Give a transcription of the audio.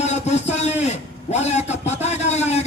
వాళ్ళ దుస్తుల్ని వాళ్ళ యొక్క పతాకాలుగా.